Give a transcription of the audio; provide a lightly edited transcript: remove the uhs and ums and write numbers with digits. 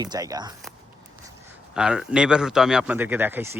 জায়গা। আর নেইবারহুড তো আমি আপনাদেরকে দেখাইছি।